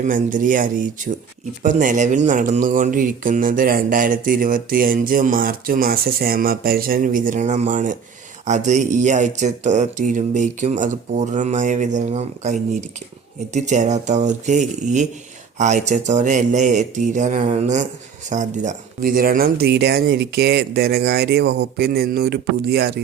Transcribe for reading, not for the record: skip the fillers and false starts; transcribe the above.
മന്ത്രി അറിയിച്ചു. ഇപ്പം നിലവിൽ നടന്നുകൊണ്ടിരിക്കുന്നത് 2025 മാർച്ച് മാസ ക്ഷേമ പെൻഷൻ വിതരണമാണ്. അത് ഈ ആഴ്ച തീരുമ്പോഴേക്കും അത് പൂർണ്ണമായ വിതരണം കഴിഞ്ഞിരിക്കും. എത്തിച്ചേരാത്തവർക്ക് ഈ ആഴ്ചത്തോടെ എല്ലാം തീരാനാണ് സാധ്യത. വിതരണം തീരാനിരിക്കെ ധനകാര്യ വകുപ്പിൽ നിന്നൊരു പുതിയ അറിയിപ്പ്.